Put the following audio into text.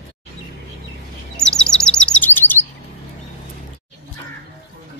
(no speech)